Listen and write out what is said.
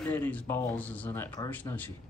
Daddy's balls is in that purse, don't you?